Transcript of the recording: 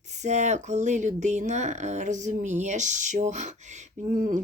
Це коли людина розуміє, що